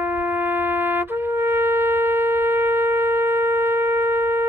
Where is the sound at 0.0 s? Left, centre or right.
Right.